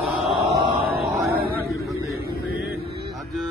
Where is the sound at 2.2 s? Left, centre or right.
Right.